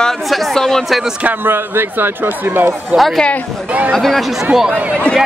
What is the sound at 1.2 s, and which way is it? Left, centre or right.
Speech, right.